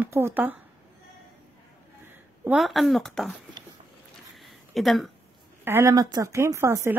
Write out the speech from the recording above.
المنقوطة والنقطة. إذا علامة ترقيم فاصلة.